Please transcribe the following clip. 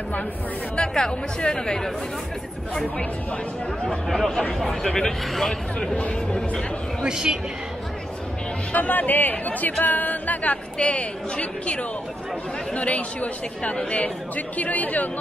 ます。なんか面白いのがいる。牛。今まで一番長くて10キロの練習をしてきたので、10キロ以上の。